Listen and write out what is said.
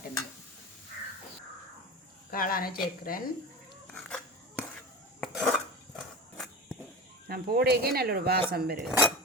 காளானை சேர்க்கிறேன். நான் போடைக்கே நல்ல ஒரு வாசம் வருது.